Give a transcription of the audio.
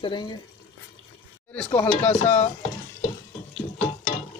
करेंगे। फिर इसको हल्का सा।